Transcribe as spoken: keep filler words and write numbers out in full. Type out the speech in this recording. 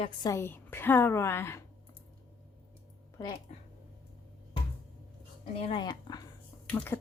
อยากใส่พารา พอแล้ว อันนี้อะไรอะ มะเขือ